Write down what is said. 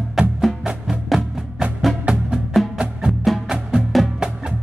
(no speech)